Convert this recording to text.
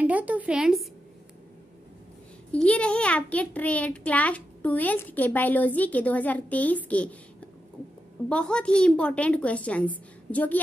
तो फ्रेंड्स, ये रहे आपके trade class 12th के बायोलॉजी के 2023 के बहुत ही इंपॉर्टेंट क्वेश्चंस, जो कि।